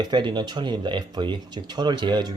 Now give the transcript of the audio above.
Ferri는 철입니다. Fe, 즉 철을 제어해주기.